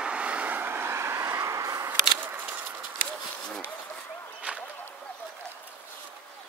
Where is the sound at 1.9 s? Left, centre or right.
Right.